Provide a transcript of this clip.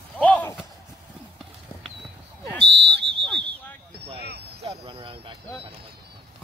Oh! Yeah, good flag, good flag, good flag. Play. I could run around and back if I don't like it.